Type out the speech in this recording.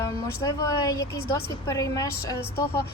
Можливо, якийсь досвід переймеш з того,